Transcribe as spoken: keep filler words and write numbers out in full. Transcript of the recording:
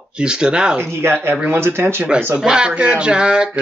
He stood out. And he got everyone's attention. Right. So good for him. Jack.